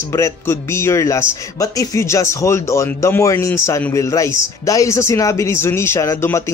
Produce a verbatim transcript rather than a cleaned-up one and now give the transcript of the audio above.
Breath could be your last, but if you just hold on, the morning sun will rise. Dahil sa sinabi ni Zunisha na dumating